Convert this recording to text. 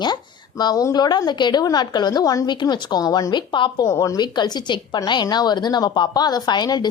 உங்களோட அந்த கெடுவு நாட்கள் வந்து 1 வீக்னு வச்சுக்கோங்க. 1 வீக் பார்ப்போம். 1 வீக் கழிச்சு செக் பண்ணால் என்ன வருதுன்னு நம்ம பார்ப்போம். அதை ஃபைனல்.